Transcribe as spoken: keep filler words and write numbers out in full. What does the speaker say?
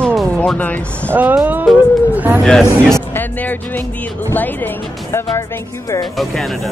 More nice. Oh. Yes. You And they're doing the lighting of Art Vancouver. Oh, Canada.